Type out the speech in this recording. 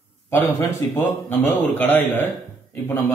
பாருங்க ஃப்ரெண்ட்ஸ், இப்போ நம்ம ஒரு கடாயில் இப்போ நம்ம